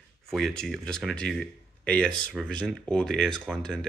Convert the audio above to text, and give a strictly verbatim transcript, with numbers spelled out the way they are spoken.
For year two, I'm just gonna do A S revision, all the A S content.